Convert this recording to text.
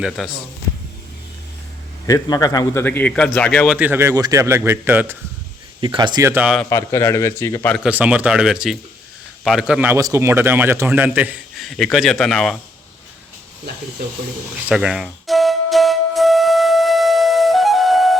देतास. हेच म्हाका सांगूता की एकाच जाग्यावरती सगळ्या गोष्टी आपल्याक भेटतात. ही खासियत हा पारकर हार्डवेअरची, पारकर समर्थ हार्डवेअरची. पारकर नावच खूप मोठं, त्यामुळे माझ्या तोंडान ते एकच येता नावा. लाकडी चौकडी. सगळ्या.